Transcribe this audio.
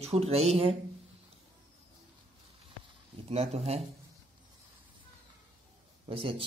छूट रही है, इतना तो है। वैसे अच्छी।